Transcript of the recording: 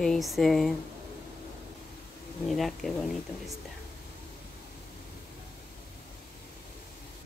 Hice. Mira qué bonito que está.